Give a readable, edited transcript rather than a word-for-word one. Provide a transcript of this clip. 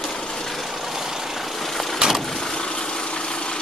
(no speech)